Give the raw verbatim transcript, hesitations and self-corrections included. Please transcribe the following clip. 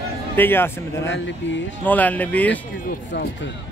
De gəlsin bir dənə. əlli bir nol əlli bir səkkiz yüz otuz altı.